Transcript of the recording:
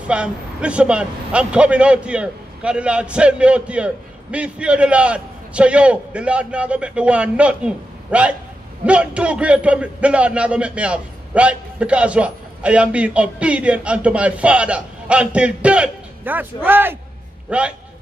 Fam, listen man, I'm coming out here because the Lord sent me out here. Me fear the Lord. So yo, the Lord not gonna make me want nothing, right? Nothing too great when the Lord not gonna make me have, right? Because what? I am being obedient unto my Father until death. That's right. Right?